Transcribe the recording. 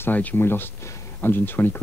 Stage and we lost 120 quid.